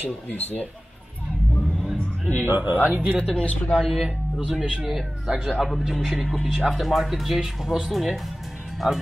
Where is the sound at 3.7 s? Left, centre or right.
Centre.